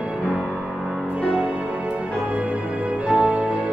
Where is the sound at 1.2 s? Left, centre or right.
Right.